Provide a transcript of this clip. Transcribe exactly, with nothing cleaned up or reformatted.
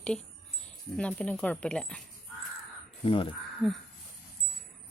എന്നാൽ പിന്നെ കുഴപ്പമില്ല. ഇങ്ങനെ.